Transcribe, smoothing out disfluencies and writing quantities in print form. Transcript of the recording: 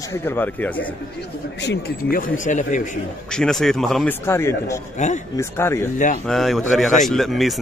Cḥal iga lbarika ya ɛzizi? Wcin 300 u 5000 ay wcin. Wcin-as aytmatneɣ, mmi-s n qarya yemken. Ha? Mmi-s n qarya? La. Aywa, tɣir ɣac mmi-s.